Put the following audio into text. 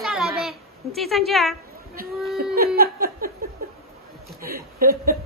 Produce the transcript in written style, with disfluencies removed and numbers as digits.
下来呗。你自己上去啊。